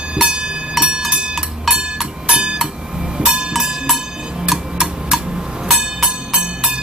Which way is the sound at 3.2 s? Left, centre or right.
Right.